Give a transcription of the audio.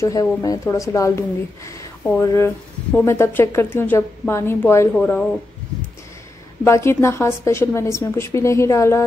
जो है वो मैं थोड़ा सा डाल दूँगी, और वो मैं तब चेक करती हूँ जब पानी बॉयल हो रहा हो। बाकी इतना ख़ास स्पेशल मैंने इसमें कुछ भी नहीं डाला।